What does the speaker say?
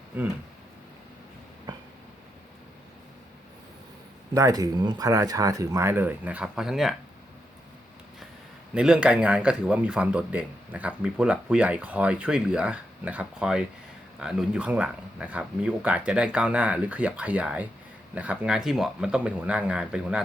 ได้ถึงพระราชาถือไม้เลยนะครับ เพราะฉะนั้นเนี่ย ในเรื่องการงานก็ถือว่ามีความโดดเด่นนะครับ มีผู้หลักผู้ใหญ่คอยช่วยเหลือนะครับ คอย หนุนอยู่ข้างหลังนะครับ มีโอกาสจะได้ก้าวหน้าหรือขยับขยายนะครับ งานที่เหมาะมันต้องเป็นหัวหน้างานเป็นหัวหน้า